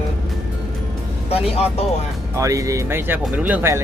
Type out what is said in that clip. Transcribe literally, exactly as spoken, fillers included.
ตอนนี้ auto ฮะ อ๋อดีดีไม่ใช่ผมไม่รู้เรื่องไฟอะไร